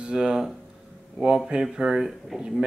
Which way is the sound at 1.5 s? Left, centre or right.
Centre.